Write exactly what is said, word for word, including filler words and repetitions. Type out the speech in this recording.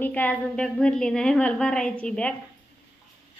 मी काय अजून बॅग भरली नाही, मला भरायची बॅग.